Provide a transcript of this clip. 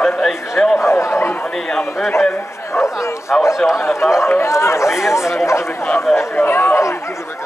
Let even zelf op wanneer je aan de beurt bent. Hou het zelf in de gaten. We proberen het om te beginnen.